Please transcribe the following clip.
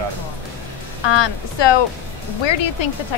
So where do you think the